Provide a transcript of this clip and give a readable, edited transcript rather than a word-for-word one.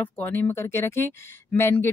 कोने में करके रखें। Main gate.